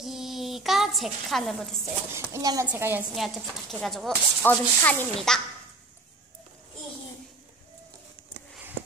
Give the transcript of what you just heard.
여기가 제 칸으로 됐어요. 왜냐면 제가 연순이한테 부탁해가지고 얻은 칸입니다.